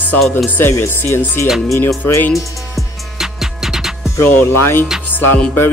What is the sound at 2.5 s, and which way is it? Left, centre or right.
Music, centre.